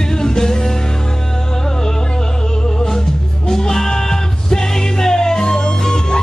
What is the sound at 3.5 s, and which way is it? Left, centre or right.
Music, left.